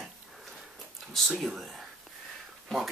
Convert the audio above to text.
Can see you there. Might